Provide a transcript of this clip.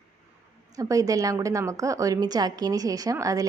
അപ്പോൾ ഇതെല്ലാം കൂടി നമുക്ക് ഒരുമിച്ചാക്കിയതിന് ശേഷം അതിൽ